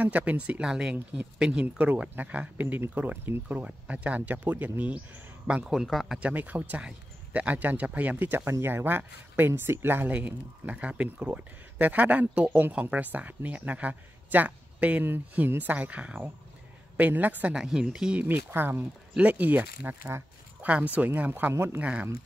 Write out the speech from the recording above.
จะเป็นศิลาแลงเป็นหินกรวดนะคะ เป็นดินกรวดหินกรวด อาจารย์จะพูดอย่างนี้ บางคนก็อาจจะไม่เข้าใจ แต่อาจารย์จะพยายามที่จะบรรยายว่าเป็นศิลาแลงนะคะ เป็นกรวด แต่ถ้าด้านตัวองค์ของปราสาทเนี่ยนะคะ จะเป็นหินทรายขาว เป็นลักษณะหินที่มีความละเอียดนะคะ ความสวยงามความงดงาม